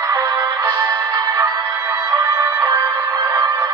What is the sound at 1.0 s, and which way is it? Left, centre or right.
Music, right.